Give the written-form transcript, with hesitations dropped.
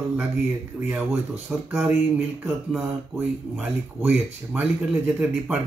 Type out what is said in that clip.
લાગી રહ્યા હોય તો સરકારી મિલકતના કોઈ માલિક હોય જ છે. માલિક એટલે જે તે ડિપાર્ટમેન્ટ.